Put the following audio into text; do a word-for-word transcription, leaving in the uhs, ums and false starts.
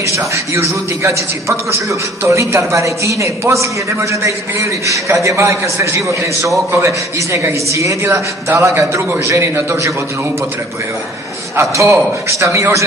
I u žuti gaćici potkošulju, to litar varekine poslije ne može da izbijeli, kad je majka sve životne sokove iz njega iscijedila, dala ga drugoj ženi na doživotnu upotrebu. Evo. A to šta mi oženimo